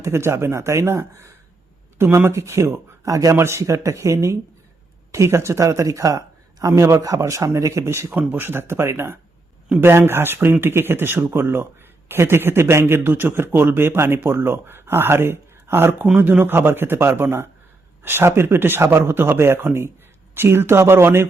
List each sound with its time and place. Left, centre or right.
0.0 s speech: right
3.3 s speech: right